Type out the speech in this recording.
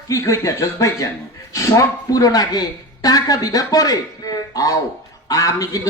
কি কইতাছস ভাইজান? সব পূরণ আগে, টাকা দিবে পরে। আও আমি কিন্তু।